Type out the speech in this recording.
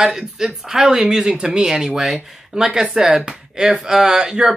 It's highly amusing to me anyway. And like I said, if you're a